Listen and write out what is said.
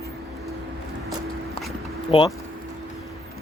О.